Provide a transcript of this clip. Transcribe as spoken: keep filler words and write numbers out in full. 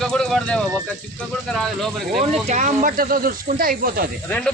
కూడా పడదేమో, ఒక చుక్క కూడా రాదు లోపలికి. ఓన్లీ తేమ బట్టతో తుడుచుకుంటే అయిపోతుంది. రెండు.